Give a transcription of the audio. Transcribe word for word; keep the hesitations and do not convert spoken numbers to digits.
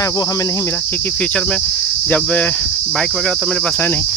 वो हमें नहीं मिला, क्योंकि फ्यूचर में जब बाइक वगैरह तो मेरे पास है नहीं।